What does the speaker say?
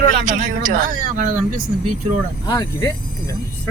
Road అంటానా? ఇక్కడ ఉందా? అక్కడ కనిపిస్తుంది బీచ్ రోడ్. ఇదే.